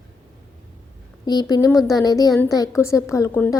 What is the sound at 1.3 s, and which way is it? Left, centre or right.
A woman's voice, centre.